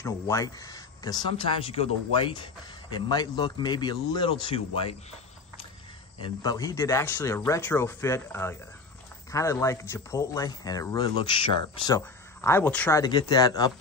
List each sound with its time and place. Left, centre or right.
0.0 s speech: centre
6.2 s speech: centre